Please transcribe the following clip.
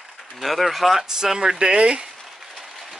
Another hot summer day.